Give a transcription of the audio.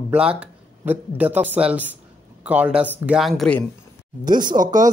Black with death of cells called as gangrene. This occurs.